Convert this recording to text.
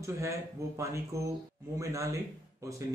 जो है वो पानी को मुंह में ना ले और उसे।